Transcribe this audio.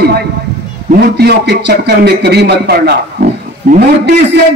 मूर्तियों के चक्कर में कभी मत पड़ना। मूर्ति से।